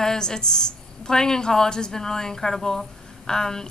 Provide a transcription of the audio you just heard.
Because playing in college has been really incredible.